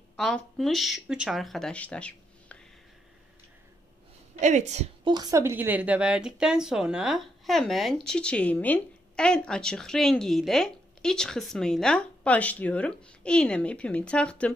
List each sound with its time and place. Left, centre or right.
0.1 s speech: centre
4.4 s a woman's voice: right
5.1 s speech: centre